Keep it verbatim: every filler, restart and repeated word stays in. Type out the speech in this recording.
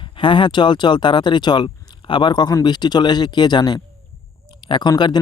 হ্যাঁ হ্যাঁ, চল চল, তাড়াতাড়ি চল, আবার কখন বৃষ্টি চলে এসে কে জানে। এখনকার দিনে।